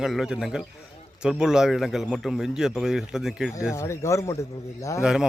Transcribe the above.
சின்னங்கள், தொல்பொருள் ஆய்வு இடங்கள் மற்றும் எஞ்சிய பகுதிகள் சட்டத்தின் கீழ் கவர்மெண்ட் இந்த.